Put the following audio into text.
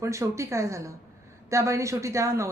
पण शेवटी काय झालं, त्या बाईने शेवटी त्या.